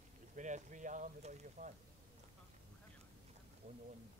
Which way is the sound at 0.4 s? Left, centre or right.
Right.